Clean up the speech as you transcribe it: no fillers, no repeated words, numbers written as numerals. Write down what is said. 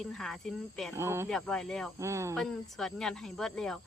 ลห้าศีลแปดครบเรียบร้อยแล้ว เพิ่นสวดยันต์ให้เบิดแล้ว